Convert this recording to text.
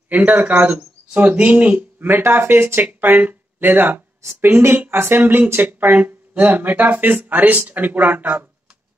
Enter కాదు. So దీన్ని metaphase check point లేదా spindle assembling check point లేదా మెటాఫేజ్ అరెస్ట్ అని కూడా అంటారు.